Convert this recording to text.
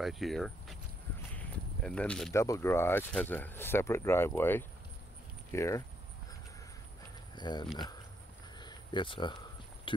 Right here. And then the double garage has a separate driveway here. And it's a